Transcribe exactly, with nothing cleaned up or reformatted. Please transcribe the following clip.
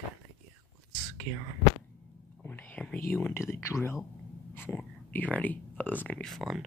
Got an idea. Let's get on. I'm gonna hammer you into the drill form. Are you ready? Oh, this is gonna be fun.